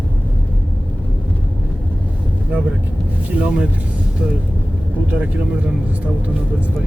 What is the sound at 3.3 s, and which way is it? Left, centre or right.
Speech, right.